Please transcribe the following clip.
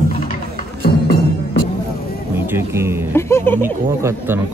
見てけ、鬼怖かったのか。